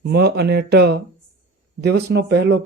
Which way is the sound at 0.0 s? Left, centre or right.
Right.